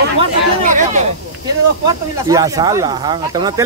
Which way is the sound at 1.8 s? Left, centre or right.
Centre.